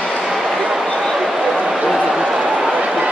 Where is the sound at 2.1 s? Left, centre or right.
Centre.